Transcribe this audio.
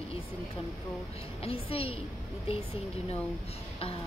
Is in control. And they saying, you know,